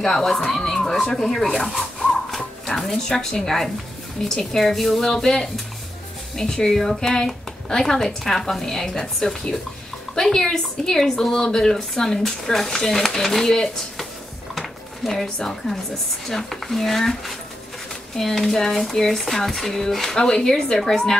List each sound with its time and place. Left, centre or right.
0.0 s a woman's voice: centre
2.0 s a sound: centre
4.2 s a woman's voice: centre
4.6 s a woman's voice: centre
6.7 s a woman's voice: centre
14.6 s a sound: centre
15.4 s a woman's voice: centre
18.1 s a woman's voice: centre